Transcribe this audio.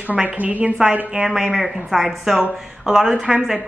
For my Canadian side and my American side. So a lot of the times I